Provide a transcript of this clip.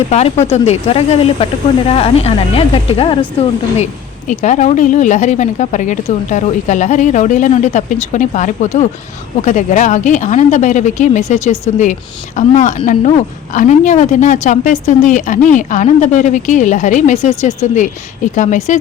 పారిపోతుంది, త్వరగా వెళ్ళి పట్టుకోండిరా అని అనన్య గట్టిగా అరుస్తూ ఉంటుంది. ఇక రౌడీలు లహరి వెనుక పరిగెడుతూ ఉంటారు. ఇక లహరి రౌడీల నుండి తప్పించుకొని పారిపోతూ ఒక దగ్గర ఆగి ఆనంద భైరవికి మెసేజ్ చేస్తుంది. అమ్మ, నన్ను అనన్య వదిన చంపేస్తుంది అని ఆనంద భైరవికి లహరి మెసేజ్ చేస్తుంది. ఇక మెసేజ్